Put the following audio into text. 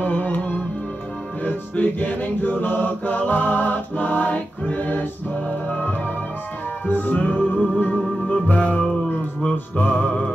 It's beginning to look a lot like Christmas. Soon the bells will start.